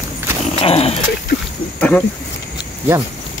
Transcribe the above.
Yan.